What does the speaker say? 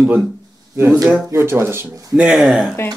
분 누구세요? 이웃집 아저씨입니다. 네. 네.